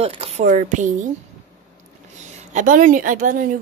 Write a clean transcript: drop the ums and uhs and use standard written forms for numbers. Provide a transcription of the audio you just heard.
Book for painting. I bought a new